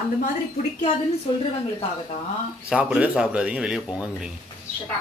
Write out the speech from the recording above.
அந்த மாதிரி பிடிக்காதுன்னு சொல்றவங்களுக்காக தான். சாப்பிடவே சாப்பிடாதீங்க, வெளியே போங்கங்கிறீங்க.